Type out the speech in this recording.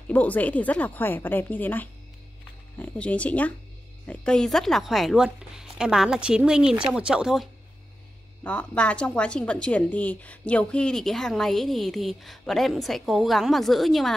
Cái bộ rễ thì rất là khỏe và đẹp như thế này. Đấy, cô chú anh chị nhá. Đấy, cây rất là khỏe luôn. Em bán là 90.000 cho một chậu thôi. Đó, và trong quá trình vận chuyển thì nhiều khi thì cái hàng này ấy thì bọn em cũng sẽ cố gắng mà giữ, nhưng mà.